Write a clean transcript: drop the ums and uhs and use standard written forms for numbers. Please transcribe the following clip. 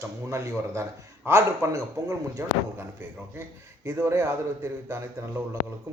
3 நாள் leave வர்றதால order பண்ணுங்கள். பொங்கல் முடிஞ்சோடனே உங்களுக்கு அனுப்பி வைக்கிறோம். ஓகே, இதுவரை ஆதரவு தெரிவித்த அனைத்து நல்ல உள்ளங்களுக்கும்.